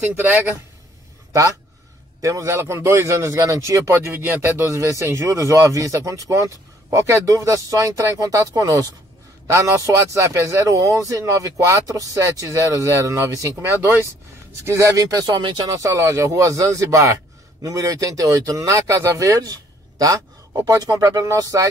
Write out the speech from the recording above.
Entrega, tá? Temos ela com 2 anos de garantia, pode dividir até 12 vezes sem juros ou à vista com desconto. Qualquer dúvida, é só entrar em contato conosco. Tá? Nosso WhatsApp é 011 94 700 9562. Se quiser vir pessoalmente à nossa loja, Rua Zanzibar, número 88, na Casa Verde, tá? Ou pode comprar pelo nosso site.